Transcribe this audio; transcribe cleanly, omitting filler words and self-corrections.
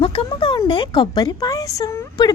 కమ్మగా ఉండే కొబ్బరి పాయసం. ఇప్పుడు.